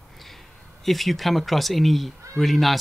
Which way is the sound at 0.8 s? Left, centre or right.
Centre.